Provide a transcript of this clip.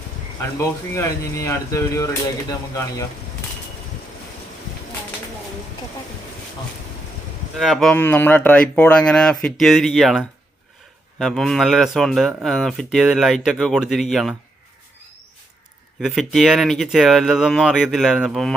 Unboxing കഴിഞ്ഞ് ഇനി അടുത്ത വീഡിയോ റെഡിയാക്കിയിട്ട് നമുക്ക് കാണിക്കാം. അപ്പം നമ്മുടെ ട്രൈപോഡ് അങ്ങനെ ഫിറ്റ് ചെയ്തിരിക്കുകയാണ്. അപ്പം നല്ല രസമുണ്ട്. ഫിറ്റ് ചെയ്ത് ലൈറ്റൊക്കെ കൊടുത്തിരിക്കുകയാണ്. ഇത് ഫിറ്റ് ചെയ്യാൻ എനിക്ക് ചിലതൊന്നും അറിയത്തില്ലായിരുന്നു. അപ്പം.